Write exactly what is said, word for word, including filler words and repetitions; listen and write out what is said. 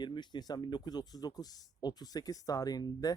yirmi üç Nisan bin dokuz yüz otuz dokuz otuz sekiz tarihinde.